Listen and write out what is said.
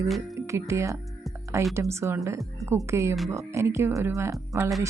കിട്ടിയ ഐറ്റംസ് കൊണ്ട് കുക്ക് ചെയ്യുമ്പോൾ എനിക്ക് ഒരു വളരെ.